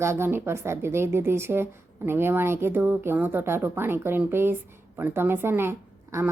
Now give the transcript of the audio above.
ગાગરની પ્રસાદી દઈ દીધી છે. અને વેવાણે કીધું કે હું તો ટાઢું પાણી કરીને પીશ, પણ તમે છે ને આમાં.